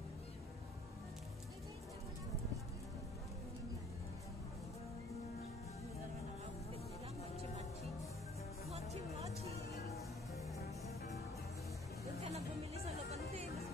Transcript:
Ganda naman ang outfit nila. Machi-machi. Machi-machi. Doon ka na bumili sa Lopante. Mas